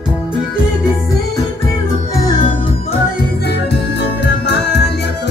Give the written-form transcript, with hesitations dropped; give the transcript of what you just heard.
E vive sempre lutando, pois é um trabalhador.